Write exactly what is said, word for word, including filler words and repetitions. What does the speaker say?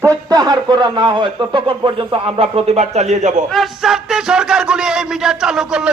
প্রত্যাহার করা না হয়, ততক্ষণ পর্যন্ত আমরা প্রতিবাদ চালিয়ে যাব। স্বার্থে সরকারগুলি এই মিটার চালু করলো।